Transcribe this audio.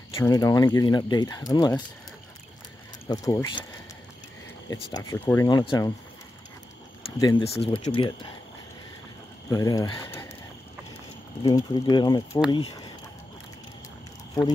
Turn it on and give you an update, unless, of course, it stops recording on its own. Then this is what you'll get. But we're doing pretty good. I'm at 40.